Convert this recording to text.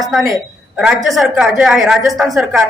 शासनाने राज्य सरकार जे आहे, राजस्थान सरकार.